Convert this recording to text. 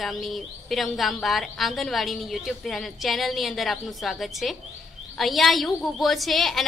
ગામની વિરમગામ 12 આંગણવાડીની યુટ્યુબ ચેનલની અંદર આપનું સ્વાગત છે. અહીંયા યુગ ઊભો છે. એના.